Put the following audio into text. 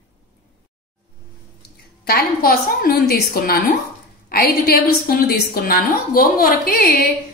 తాలింపు కోసం నూనె తీసుకున్నాను. 5 టేబుల్ స్పూన్లు తీసుకున్నాను. గోంగూరకి